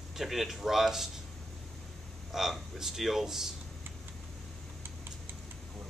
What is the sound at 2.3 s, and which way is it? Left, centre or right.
Speech, centre.